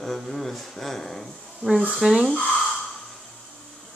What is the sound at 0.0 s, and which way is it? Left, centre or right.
Speech, centre.